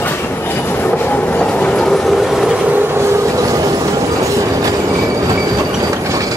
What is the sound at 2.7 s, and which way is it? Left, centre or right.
Train, right.